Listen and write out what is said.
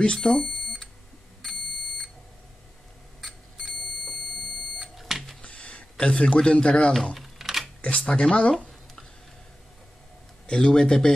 Visto. El circuito integrado está quemado. El VTP.